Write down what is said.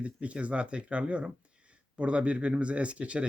Bir kez daha tekrarlıyorum. Burada birbirimizi es geçerek.